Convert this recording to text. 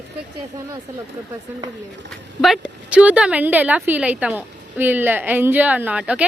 Expect చేశాను, అసలు ఒక్క పర్సెంట్ కూడా లేదు. బట్ చూద్దాం ఎండ ఎలా ఫీల్ అవుతామో, will enjoy or not. Okay.